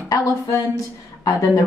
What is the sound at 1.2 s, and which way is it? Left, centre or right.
Speech, left.